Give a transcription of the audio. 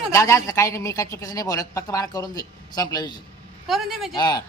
जाऊ दे, असं काही नाही, मी काही चुकीचं नाही बोलत, फक्त मला करून दे, संपला विषय. करून दे म्हणजे? हा.